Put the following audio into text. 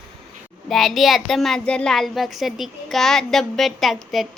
Daddy आता माझा लालबागचा टिक्का डब्यात टाकतात.